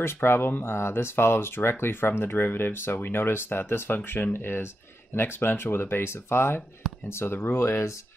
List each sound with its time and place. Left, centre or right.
0.0 s speech: left